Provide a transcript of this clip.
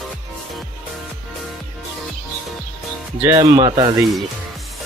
जय माता दी।